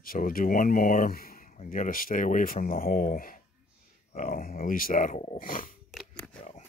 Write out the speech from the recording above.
So we'll do one more. I got to stay away from the hole. Well, at least that hole. Well,